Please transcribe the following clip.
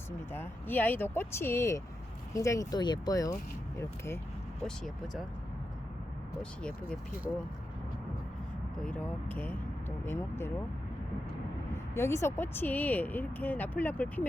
있습니다. 이 아이도 꽃이 굉장히 또 예뻐요. 이렇게 꽃이 예쁘죠. 꽃이 예쁘게 피고 또 이렇게 또 외목대로 여기서 꽃이 이렇게 나풀나풀 피면.